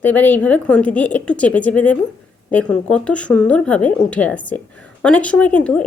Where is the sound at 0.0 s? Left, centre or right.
Centre.